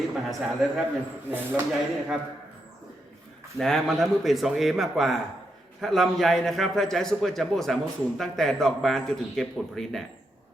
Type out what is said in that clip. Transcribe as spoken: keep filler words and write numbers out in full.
มหาศาลเลยนะครับอย่างอย่างลำไยเนี่ยครับ นะมันทำให้เป็น สองเอ มากกว่า ถ้าลำไยนะครับ ถ้าใช้ซูเปอร์จัมโบ้สามหกศูนย์ ตั้งแต่ดอกบานจนถึงเก็บผลผลิตเนี่ย